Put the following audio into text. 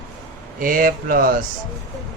A plus.